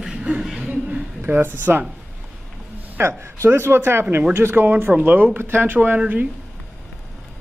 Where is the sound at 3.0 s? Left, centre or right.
Right.